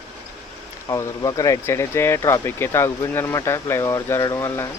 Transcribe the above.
అవతల పక్క right side అయితే ట్రాఫిక్ అయితే ఆగిపోయింది అనమాట ఫ్లైఓవర్ జరగడం వల్ల.